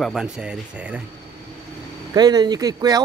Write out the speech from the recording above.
Vào bàn xẻ thì xẻ đây. Cây này như cây queo.